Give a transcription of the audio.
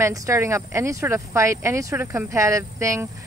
Starting up any sort of fight, any sort of combative thing.